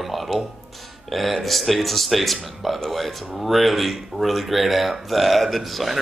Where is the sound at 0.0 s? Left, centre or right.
Centre.